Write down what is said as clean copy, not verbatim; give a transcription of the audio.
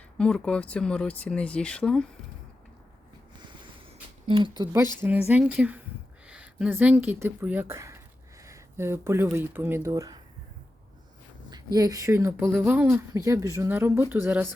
Морква в цьому році не зійшла. Тут, бачите, низенький, низенький, типу як польовий помідор. Я їх щойно поливала, я біжу на роботу, зараз.